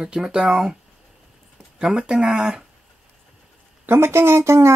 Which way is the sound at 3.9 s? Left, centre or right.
Right.